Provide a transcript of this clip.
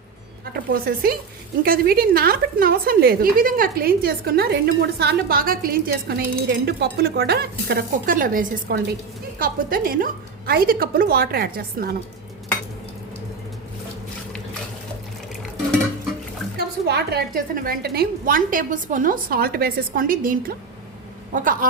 Water పోసేసి ఇంకా అది వీటిని నానబెట్టిన అవసరం లేదు. ఈ విధంగా క్లీన్ చేసుకున్న 2-3 సార్లు బాగా క్లీన్ చేసుకున్న ఈ 2 పప్పులు కూడా ఇక్కడ కుక్కర్లో వేసేసుకోండి. కప్పుతో నేను 5 కప్పులు వాటర్ యాడ్ చేస్తున్నాను. Cups water add చేసిన వెంటనే 1 table spoon salt వేసేసుకోండి. దీంట్లో ఒక